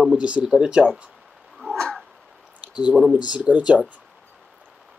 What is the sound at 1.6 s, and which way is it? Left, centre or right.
Cat, centre.